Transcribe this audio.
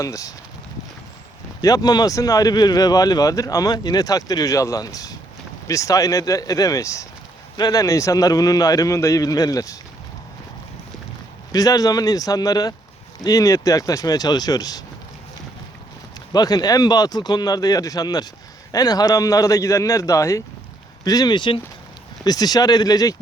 Yapmamasının ayrı bir vebali vardır ama yine takdir Yüce Allah'ındır. Biz tayin edemeyiz. Nedenle insanlar bunun ayrımını da iyi bilmeliler. Biz her zaman insanlara iyi niyetle yaklaşmaya çalışıyoruz. Bakın en batıl konularda yarışanlar, en haramlarda gidenler dahi bizim için istişare edilecek.